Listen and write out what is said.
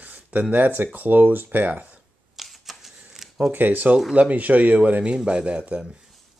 Then that's a closed path. Okay, so let me show you what I mean by that then.